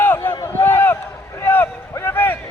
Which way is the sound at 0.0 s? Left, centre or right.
Left.